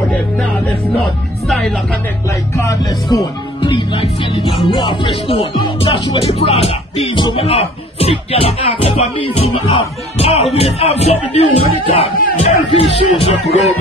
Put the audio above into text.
Them, nah left none. Style I connect like cordless phone. Clean like skeleton, raw fresh stone. Dash with the Prada, these for me off. Sick gyal ask up and me for me off. Always have something new when it talk. LV shoes up.